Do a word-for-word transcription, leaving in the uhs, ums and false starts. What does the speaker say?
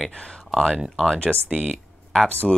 On, on just the absolute.